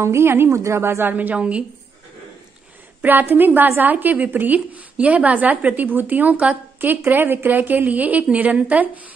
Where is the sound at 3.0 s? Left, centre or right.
Right.